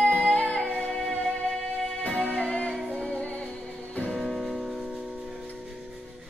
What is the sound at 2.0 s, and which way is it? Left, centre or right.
Music, left.